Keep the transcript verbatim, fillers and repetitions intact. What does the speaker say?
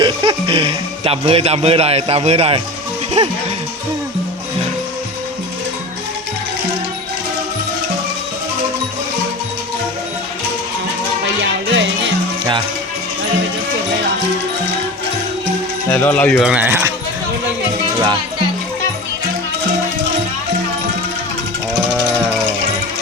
จับมือจับมือหน่อยจับมือหน่อย ไปยาวเรื่อยนะเนี่ย นะ เราจะไปจนสุดเลยเหรอ ในรถเราอยู่ตรงไหนอะ เราอยู่ เหรอเออ